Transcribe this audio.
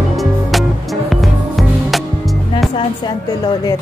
Nasaan si Auntie Lolet?